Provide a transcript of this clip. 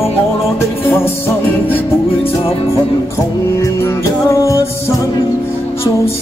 我的化身，背習群窮一生。做。